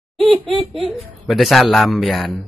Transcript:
Bâdâ salam, biyan.